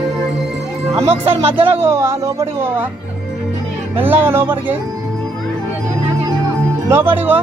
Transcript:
అమ్మ ఒకసారి మధ్యలో పోవా, లోపలికి పోవా, మెల్లగా లోపలికి, లోపలికి పో.